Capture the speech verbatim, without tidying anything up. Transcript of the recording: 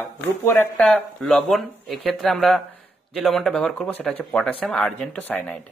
রূপোর একটা লবণ, এক্ষেত্রে আমরা যে লবণটা ব্যবহার করব সেটা হচ্ছে পটাশিয়াম আর্জেন্টো সাইনাইড।